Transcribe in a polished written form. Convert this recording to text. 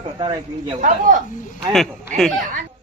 તારા એક ઇન્ડિયા ઉતારે.